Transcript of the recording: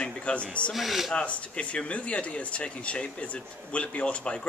Because somebody asked if your movie idea is taking shape, will it be autobiographical?